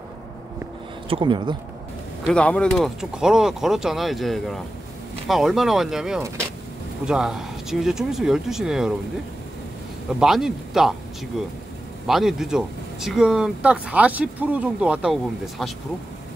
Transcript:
조금이라도. 그래도 아무래도 좀 걸었잖아 이제 얘들아. 한 얼마나 왔냐면 보자. 지금 이제 좀 있으면 12시네요 여러분들. 많이 늦다 지금. 많이 늦어. 지금 딱 40% 정도 왔다고 보면 돼. 40%?